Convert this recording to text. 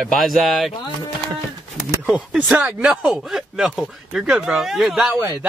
Bye, Zach. Bye, man. No, Zach, no, no. You're good, bro. You're that way.